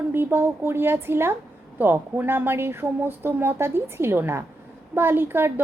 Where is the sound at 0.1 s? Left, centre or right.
Right.